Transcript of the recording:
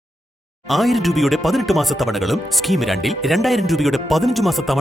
1000 രൂപയുടെ 18 മാസ തവണകളും സ്കീം 2-ൽ 2000 രൂപയുടെ 15 മാസ തവണ.